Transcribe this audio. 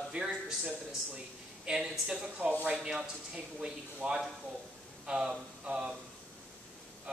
Very precipitously, and it's difficult right now to take away ecological